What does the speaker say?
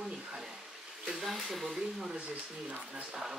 Nehale. Čez dan se bo delno razjasnilo, nastalo.